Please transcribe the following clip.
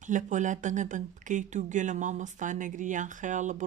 لە پۆلا دەنگە دەنگ بکەیت و گوێ لە مامۆستا نەگری یان خەیاڵ.